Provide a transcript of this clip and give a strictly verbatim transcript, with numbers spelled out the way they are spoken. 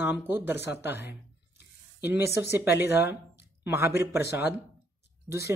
नाम को दर्शाता है। इनमें सबसे पहले था महावीर प्रसाद, दूसरे।